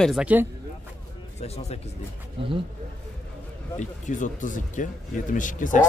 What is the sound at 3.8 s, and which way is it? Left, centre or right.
Speech, left.